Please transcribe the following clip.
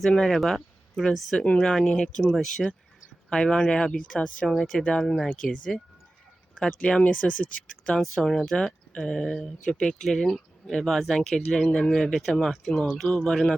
Merhaba, burası Ümraniye Hekimbaşı Hayvan Rehabilitasyon ve Tedavi Merkezi. Katliam yasası çıktıktan sonra da köpeklerin ve bazen kedilerin de müebbete mahkum olduğu barınak.